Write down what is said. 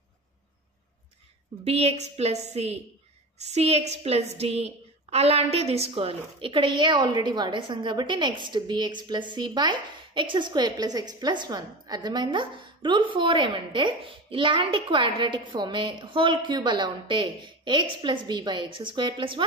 Bx plus c, cx plus d అలాంటివి తీసుకోవాలి. ఇక్కడ ఏ ఆల్రెడీ వాడేసాం కాబట్టి next bx plus c by x square plus x plus 1. అర్థమైందా? Rule 4 ఏమంటే ఇలాంటి క్వాడ్రాటిక్ ఫామే హోల్ క్యూబ్ అలా ఉంటే x plus b by x square plus 1.